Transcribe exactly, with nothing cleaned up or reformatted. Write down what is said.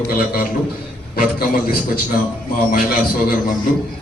కళాకారులు, బతుకమ్మలు తీసుకొచ్చిన మా మహిళా సోదరుమణులు.